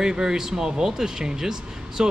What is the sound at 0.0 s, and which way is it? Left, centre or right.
Speech, centre.